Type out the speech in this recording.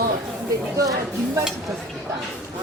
근데 이거 뒷맛이 더 세다.